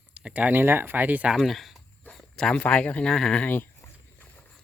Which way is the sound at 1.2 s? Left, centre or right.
Centre.